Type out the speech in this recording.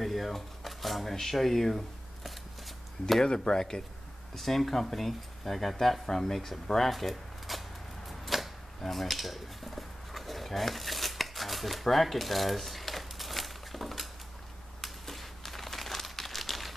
Video, but I'm going to show you the other bracket. The same company that I got that from makes a bracket that I'm going to show you. Okay, now what this bracket does